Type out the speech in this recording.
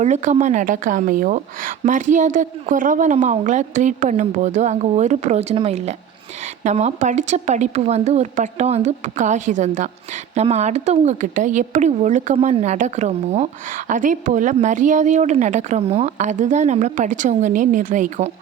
ஒழுக்கமாக நடக்காமையோ மரியாதை குறைவாக நம்ம அவங்கள ட்ரீட் பண்ணும்போதோ அங்கே ஒரு பிரயோஜனமும் இல்லை. நம்ம படித்த படிப்பு வந்து ஒரு பட்டம் வந்து காகிதம் தான். நம்ம அடுத்தவங்கக்கிட்ட எப்படி ஒழுக்கமாக நடக்கிறோமோ அதே போல் மரியாதையோடு நடக்கிறோமோ அதுதான் நம்மளை படித்தவங்கன்னே நிர்ணயிக்கும்.